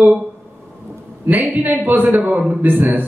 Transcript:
So 99% of our business.